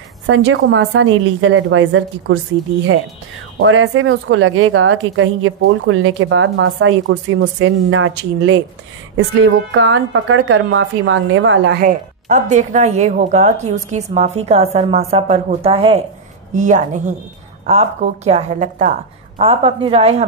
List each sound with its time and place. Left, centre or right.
0.3 s a woman's voice: right
3.5 s a woman's voice: right
11.8 s a woman's voice: right